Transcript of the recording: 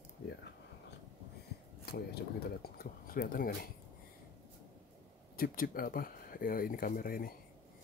Ya. Oh ya, coba kita lihat. Kelihatan nggak nih? Chip-chip apa? Ya, ini kamera ini.